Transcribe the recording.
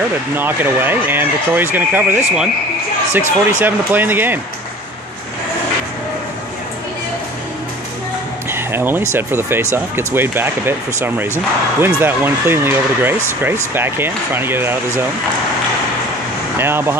To knock it away, and Victoria's going to cover this one. 6:47 to play in the game. Emily set for the face-off, gets weighed back a bit for some reason. Wins that one cleanly over to Grace. Grace, backhand, trying to get it out of the zone. Now behind.